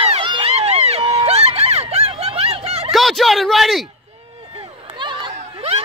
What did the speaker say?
Go, Jordan, righty!